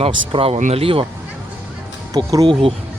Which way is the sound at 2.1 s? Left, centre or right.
Right.